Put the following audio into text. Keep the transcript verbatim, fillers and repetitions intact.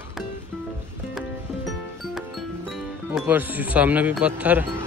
ऊपर सामने भी पत्थर।